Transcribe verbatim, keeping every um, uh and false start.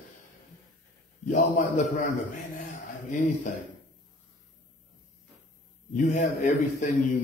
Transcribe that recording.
Y'all might look around and go, man, I don't have anything. You have everything you